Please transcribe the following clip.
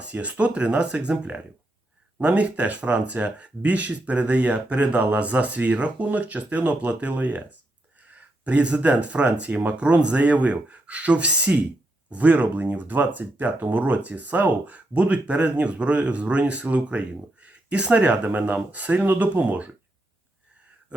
Є 113 екземплярів. Нам їх теж Франція більшість передала за свій рахунок, частину оплатила ЄС. Президент Франції Макрон заявив, що всі вироблені в 2025 році САУ будуть передані в Збройні Сили України. І снарядами нам сильно допоможуть.